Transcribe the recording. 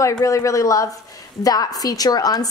I really, really love that feature on